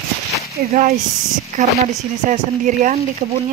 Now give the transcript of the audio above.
Guys, karena di sini saya sendirian di kebunnya.